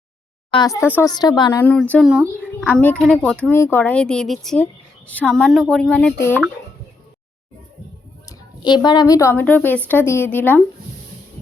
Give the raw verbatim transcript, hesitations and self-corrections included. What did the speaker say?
Pasta সসটা বানানোর জন্য আমি এখানে প্রথমেই কড়াইয়ে দিয়ে দিচ্ছি সামান্য পরিমাণে তেল। এবার আমি টমেটোর পেস্টটা দিয়ে দিলাম।